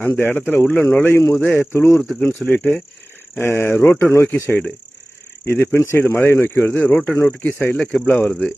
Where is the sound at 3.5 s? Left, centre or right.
Left.